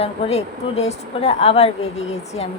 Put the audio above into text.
করে একটু রেস্ট করে আবার বেরিয়ে গেছি আমি।